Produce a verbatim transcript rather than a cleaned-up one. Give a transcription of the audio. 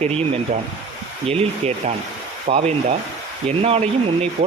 தெரியும் என்றான். எழில் கேட்டான், பாவேந்தா, என்னாலேயும் உன்னைப் போல.